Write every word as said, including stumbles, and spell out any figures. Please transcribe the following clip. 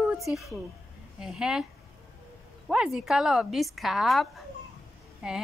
Beautiful. Uh-huh. What's the color of this cap? Uh-huh.